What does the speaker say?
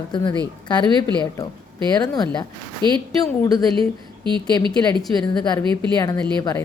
വളർത്തുന്നതേ കറിവേപ്പില കേട്ടോ, വേറൊന്നുമല്ല. ഏറ്റവും കൂടുതൽ ഈ കെമിക്കൽ അടിച്ചു വരുന്നത് കറിവേപ്പിലയാണെന്നല്ലേ പറയുന്നത്.